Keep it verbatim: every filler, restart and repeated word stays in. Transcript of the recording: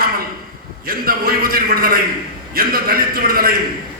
எந்த ஓய்வூதியர் விடுதலையும், எந்த தலித் விடுதலையும்.